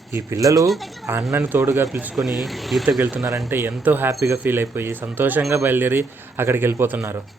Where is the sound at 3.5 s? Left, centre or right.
Right.